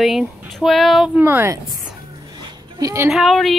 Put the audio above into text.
12 months. And how old are you?